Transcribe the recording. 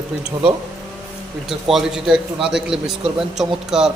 Print হলো, প্রিন্টের কোয়ালিটিটা একটু না দেখলে মিস করবেন। চমৎকার।